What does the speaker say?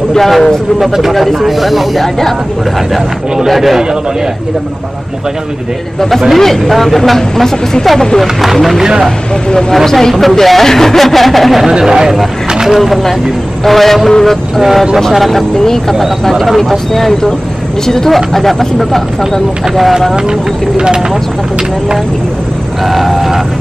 Udah sebelum Bapak tinggal di sini tuh emang udah ada apa gimana? Udah ada. Udah ada. Ya, Bang, ya. Mukanya lebih gede. Bapak sendiri pernah masuk ke situ apa belum? Cuman dia Oh, belum, harusnya ikut ya. Belum pernah. Kalau yang menurut masyarakat ini kata-kata kita mitosnya gitu, di situ tuh ada apa sih Bapak sampai ada larangan, mungkin dilarang masuk atau gimana gitu?